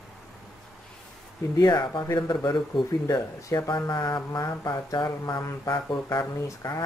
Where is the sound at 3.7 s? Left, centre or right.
Left.